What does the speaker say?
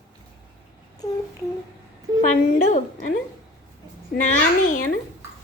పండు అను, నాని అను.